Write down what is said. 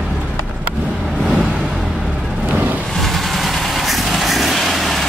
(no speech)